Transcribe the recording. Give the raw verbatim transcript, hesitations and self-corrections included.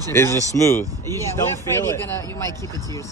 It's just smooth. Yeah, You just don't feel it. You're gonna, you might keep it to yourself.